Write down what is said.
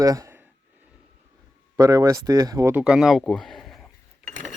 Перевести в оту канавку.